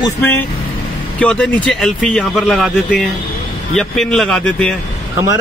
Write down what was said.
उसमें क्या होता है, नीचे एल्फी यहाँ पर लगा देते हैं या पिन लगा देते हैं। हमारा।